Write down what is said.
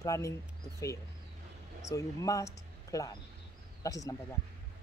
Planning to fail. So you must plan. That is number one.